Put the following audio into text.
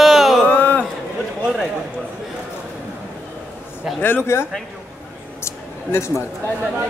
कुछ बोल रहे, कुछ बोल रहे। Hey, look here. Thank you. Next mark.